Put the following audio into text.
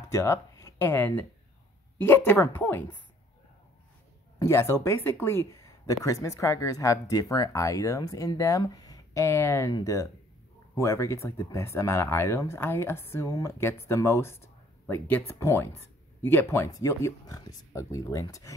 Up and you get different points. Yeah, so basically the Christmas crackers have different items in them, and whoever gets like the best amount of items, I assume, gets the most, like, gets points. You get points. You this ugly lint.